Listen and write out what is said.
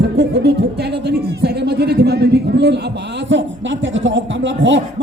ถูกคู่คนดูถูกใจแล้วตอนนี้ใส่กันมาที่นี่ที่มันไม่มีของล้นหลามหมาโซ่น้ำใจก็จะออกตามลำคอ